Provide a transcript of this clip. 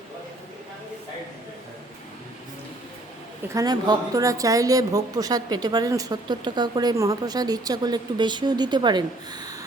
এখানে ভক্তরা চাইলে ভোগ প্রসাদ পেতে পারেন 70 টাকা করে মহাপ্রসাদ, ইচ্ছা করলে একটু বেশিও দিতে পারেন।